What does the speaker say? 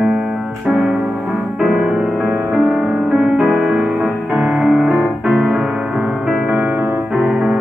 (no speech)